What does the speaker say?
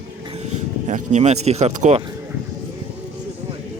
Як німецький хардкор.